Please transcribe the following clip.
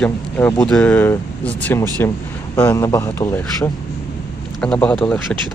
Буде з цим усім набагато легше. Набагато легше читати.